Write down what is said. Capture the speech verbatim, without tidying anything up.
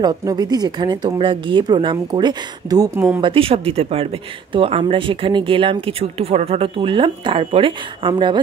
রত্নবেদী, যেখানে তোমরা গিয়ে প্রণাম করে ধূপ মোমবাতি সব দিতে পারবে। তো আমরা সেখানে গেলাম, কিছু একটু ফটো টটো তুললাম, তারপরে আমরা আবার।